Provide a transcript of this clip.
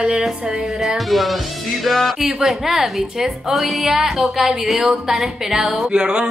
Valera Saavedra. Suavecita. Y pues nada, bitches, hoy día toca el video tan esperado. La verdad no